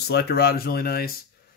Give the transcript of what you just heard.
Selector rod is really nice.